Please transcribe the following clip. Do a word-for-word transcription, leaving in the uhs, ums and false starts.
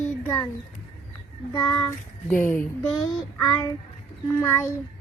The They. They are my.